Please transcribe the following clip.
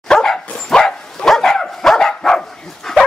(no speech)